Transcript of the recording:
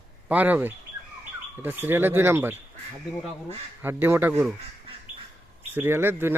পার হবে। এটা সিরিয়ালের 2 নাম্বার। হাড্ডি মোটা গরু। হাড্ডি মোটা গরু, সিরিয়ালের 2।